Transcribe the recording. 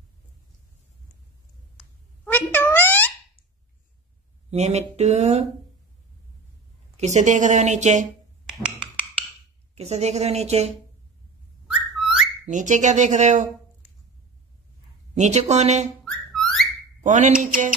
मैं मिट्टू, किसे देख रहे हो नीचे? किसे देख रहे हो नीचे? नीचे क्या देख रहे हो? नीचे कौन है? कौन है नीचे?